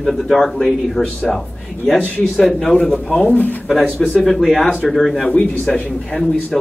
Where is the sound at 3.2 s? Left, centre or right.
Left.